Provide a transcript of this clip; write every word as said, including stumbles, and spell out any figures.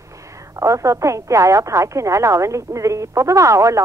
Og så tenkte jeg at her kunne jeg lage en liten vri på det, da, og la.